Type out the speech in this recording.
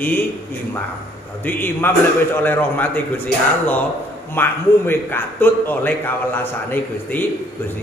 Imam. Dadi imam lek wis oleh rahmati Gusti Allah, makmume katut oleh kawelasane Gusti.